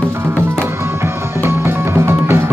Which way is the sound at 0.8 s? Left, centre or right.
Right.